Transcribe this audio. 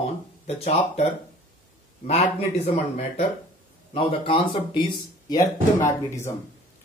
On the chapter Magnetism and Matter. Now the concept is earth magnetism.